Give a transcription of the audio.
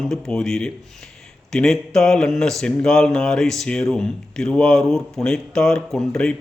போதீரே. தினைத்தால் அன்ன செங்கால் நாரை சேரும் திருவாரூர் புனைத்தார் கொன்றை.